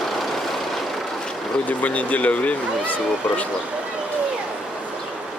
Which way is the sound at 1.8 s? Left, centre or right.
Left.